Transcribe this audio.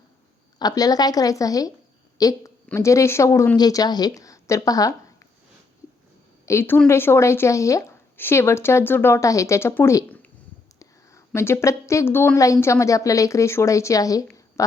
आपल्याला काय करायचं आहे, एक म्हणजे रेषा ओढून घ्यायच्या आहेत. तर पहा, इथून रेषा ओढायची आहे शेवटचा जो डॉट आहे त्याच्या पुढे, म्हणजे प्रत्येक दोन लाईनच्या मध्ये आपल्याला एक रेष ओढायची आहे.